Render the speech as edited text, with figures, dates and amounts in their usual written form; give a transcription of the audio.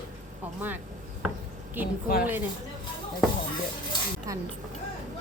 หอมมาก กลิ่นฟุ้งเลยเนี่ย ได้หอมเยอะ หั่น